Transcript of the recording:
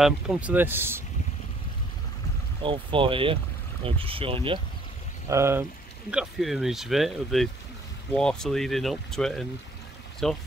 Come to this old fort here, I've just shown you. I've got a few images of it, with the water leading up to it and stuff.